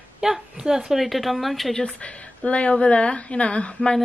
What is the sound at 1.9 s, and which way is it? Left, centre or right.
A woman's voice, left.